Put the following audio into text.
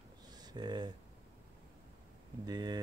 Се, де.